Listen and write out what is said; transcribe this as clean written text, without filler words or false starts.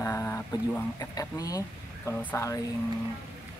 Pejuang FF nih, kalau saling.